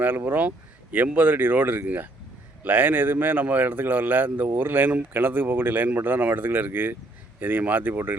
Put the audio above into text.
மேல்புறம் 80 அடி ரோடு இருக்குங்க. லைன் எதுவுமே நம்ம இடத்துக்குள்ள வரல. இந்த ஒரு லைனும் கிணத்துக்கு போகக்கூடிய லைன் மட்டும் தான் நம்ம இடத்துக்குள்ள இருக்குது. இதை நீங்கள் மாற்றி போட்டுக்கலாம்.